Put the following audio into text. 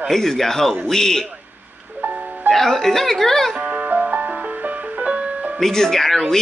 He just got her wig. Is that a girl? He just got her wig.